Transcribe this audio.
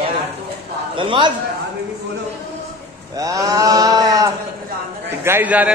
Salman guys जा रहे।